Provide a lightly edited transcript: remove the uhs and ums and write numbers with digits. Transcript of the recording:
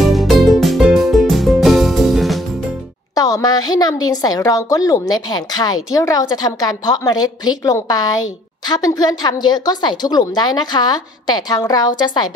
ต่อมาให้นำดินใส่รองก้นหลุมในแผงไข่ที่เราจะทำการเพาะเมล็ดพริกลงไป ถ้าเพื่อนๆทำเยอะก็ใส่ทุกหลุมได้นะคะ แต่ทางเราจะใส่